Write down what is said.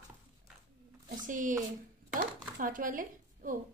ऐसे ये कप कांच वाले, ओ।